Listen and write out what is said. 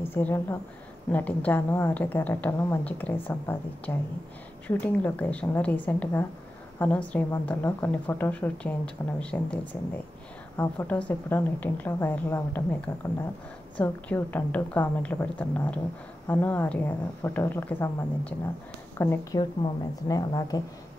ఈ సీరియల్లో నటించే అను ఆర్య క్యారెక్టర్లు మంచి క్రేజ్ సంపాదించాయి. షూటింగ్ లొకేషన్లో రీసెంట్గా అను శ్రీమంతంలో కొన్ని ఫోటోషూట్ చేయించుకున్న విషయం తెలిసిందే. ఆ ఫొటోస్ ఇప్పుడు నెట్టింట్లో వైరల్ అవ్వటమే కాకుండా సో క్యూట్ అంటూ కామెంట్లు పెడుతున్నారు. అను ఆర్య ఫోటోలకి సంబంధించిన కొన్ని క్యూట్ మూమెంట్స్ని అలాగే.